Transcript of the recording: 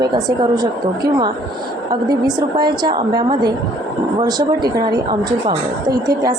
कसे करू शकतो किंवा अगदी 20 रुपयाच्या आंब्यामध्ये वर्षभर टिकणारी आमचूर पावडर. तर इथे त्या.